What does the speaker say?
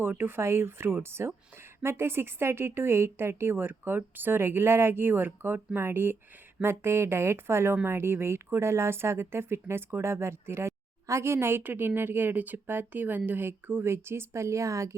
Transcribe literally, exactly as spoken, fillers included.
Four to five fruits ಮತ್ತು six thirty to eight thirty workout. So ರೆಗ್ಯುಲರಾಗಿ workout ಮಾಡಿ ಮತ್ತು diet follow ಮಾಡಿ, weight ಕೂಡ ಲಾಸ್ ಆಗುತ್ತೆ, ಫಿಟ್ನೆಸ್ ಕೂಡ ಬರ್ತೀರ. ಹಾಗೆ ನೈಟ್ ಡಿನ್ನರ್ಗೆ ಎರಡು ಚಪಾತಿ, ಒಂದು ಎಗ್ಗು, ವೆಜ್ಜೀಸ್ ಪಲ್ಯ ಹಾಗೆ.